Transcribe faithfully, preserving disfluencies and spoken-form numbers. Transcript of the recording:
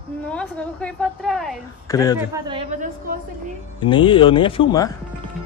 Nossa, eu caí pra trás. Credo. Eu caí pra trás, ia bater as costas ali. E nem, eu nem ia filmar.